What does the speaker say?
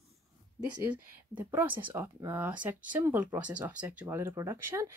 This is the process of simple process of sexual reproduction.